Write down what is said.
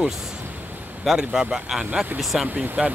Dari Baba Anak di samping tadi.